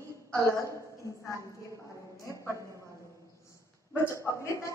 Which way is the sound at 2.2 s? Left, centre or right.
Left.